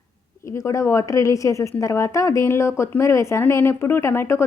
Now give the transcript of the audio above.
ఇవి కూడా water release చేసేసిన తర్వాత దీనిలో కొత్తిమీర వేసాను. నేను ఎప్పుడు టమాటో.